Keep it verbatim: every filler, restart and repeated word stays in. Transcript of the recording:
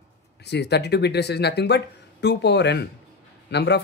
See, thirty-two bit register is nothing but two power n number of.